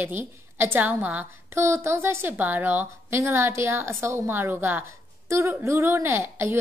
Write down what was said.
သည်။ အကြောင်းမှာ ထို38ပါသောမင်္ဂလာတရားအဆုံးအမတို့က သူတို့လူတို့နဲ့အရွ